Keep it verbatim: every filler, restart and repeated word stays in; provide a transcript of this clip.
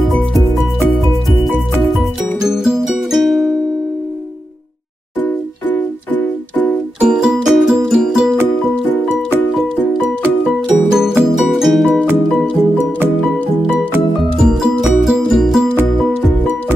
(no speech)